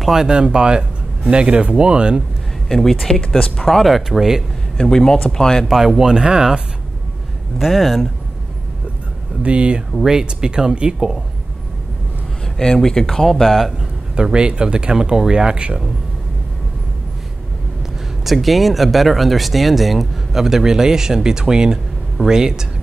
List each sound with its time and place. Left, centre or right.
0.0 s speech: centre
2.7 s speech: centre
3.3 s speech: left
3.6 s speech: centre
4.8 s speech: centre
5.7 s speech: centre
7.5 s speech: centre
9.4 s speech: right
10.0 s speech: centre
12.8 s speech: centre
13.5 s speech: centre
14.1 s speech: right
18.2 s speech: centre